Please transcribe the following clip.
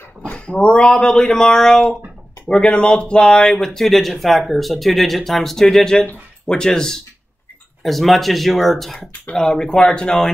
Probably tomorrow, we're going to multiply with two-digit factors. So two-digit times two-digit, which is as much as you are required to know.